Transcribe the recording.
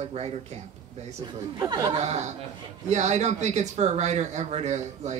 Like writer camp, basically. But yeah, I don't think it's for a writer ever to like.